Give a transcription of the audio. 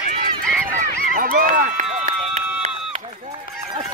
All right.